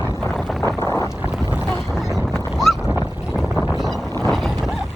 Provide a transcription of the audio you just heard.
(no speech)